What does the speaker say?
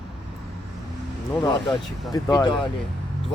Два Ну да. датчика. Педалі. Педалі.